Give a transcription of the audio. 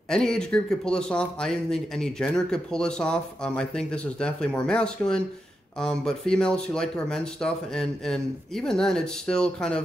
Any age group could pull this off. I even think any gender could pull this off. I think this is definitely more masculine, but females who like to wear men's stuff, and even then, it's still kind of